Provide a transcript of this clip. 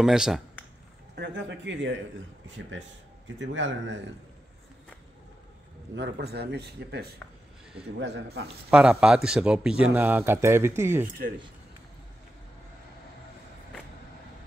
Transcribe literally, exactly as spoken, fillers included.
Μέσα. Ναι, κάτω κύριε είχε πέσει. Και τη βγάλανε. Την ώρα που ήρθαμε εμείς είχε πέσει. Και τη βγάζανε πάνω. Παραπάτησε εδώ, πήγε να κατέβει, τι. Ξέρεις.